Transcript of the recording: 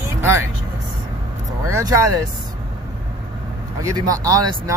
All right. So we're gonna try this. I'll give you my honest,